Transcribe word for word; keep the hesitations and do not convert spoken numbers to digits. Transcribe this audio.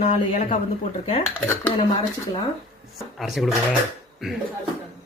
நாலு ஏலக்காய் வந்து போட்டிருக்கேன். இதை நம்ம அரைச்சிக்கலாம். அரைச்சி கொடுக்கவா?